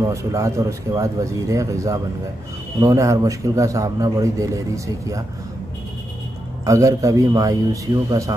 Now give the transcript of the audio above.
मौसूलात और उसके बाद वज़ीर ग़िज़ा बन गए। उन्होंने हर मुश्किल का सामना बड़ी दिलेरी से किया। अगर कभी मायूसियों का।